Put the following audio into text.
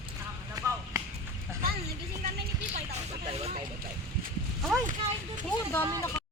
Paano, nagising kami ni Pipay, tapos Bantay, bantay, bantay. Ay! Oh, dami na.